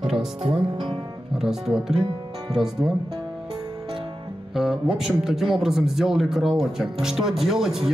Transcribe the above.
Раз, два, раз, два, три, раз, два. В общем, таким образом сделали караоке. Что делать,